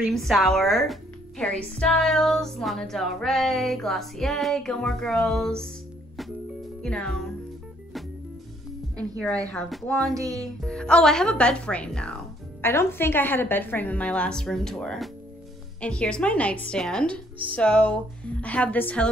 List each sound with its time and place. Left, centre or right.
0.0 s a woman's voice: centre
1.5 s music: centre
6.8 s music: centre
8.9 s speech: centre
9.8 s music: centre
10.1 s music: right
10.7 s music: centre
12.6 s a woman's voice: left
14.0 s music: centre
15.8 s speech: centre
19.0 s music: centre